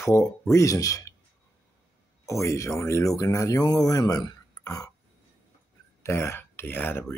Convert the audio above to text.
For reasons. Oh, he's only looking at younger women. Oh, there, they had a.